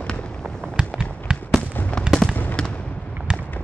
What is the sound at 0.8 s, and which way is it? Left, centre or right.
Fireworks, centre.